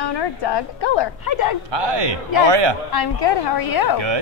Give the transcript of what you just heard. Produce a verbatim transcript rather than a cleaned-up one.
Owner Doug Guller. Hi, Doug. Yes, Hi, how are you? I'm good. How are you? Good.